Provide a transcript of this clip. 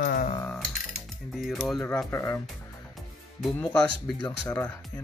Hindi roller rocker arm. Bumukas, biglang sara.